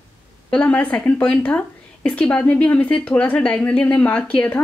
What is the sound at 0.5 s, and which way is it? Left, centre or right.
A woman's voice, centre.